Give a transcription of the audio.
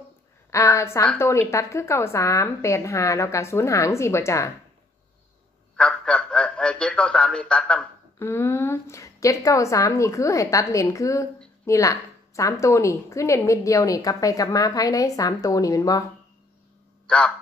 สามตัวนี่ตัดคือ 93 85 แล้วก็ 05 จั่งซี้บ่จ้า ครับ ครับ ไอ้ 793 นี่ตัดนำ 793 นี่คือให้ตัดเล่นคือ นี่ล่ะ สามตัวนี่ คือเน้นเม็ดเดียวนี่ กลับไปกลับมาภายในสามตัวนี่แม่นบ่ ครับ